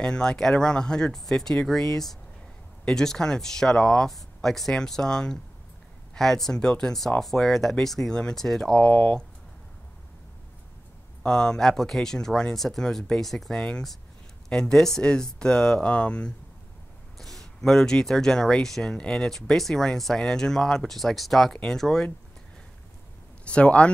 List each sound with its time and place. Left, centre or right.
0.0 s speech: centre
11.2 s speech: centre
13.5 s speech: centre
17.2 s speech: centre
23.4 s speech: centre